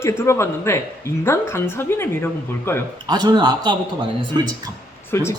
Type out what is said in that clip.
이렇게 들어봤는데 인간 강사빈의 매력은 뭘까요? 아, 저는 아까부터 말했는 솔직함. 솔직.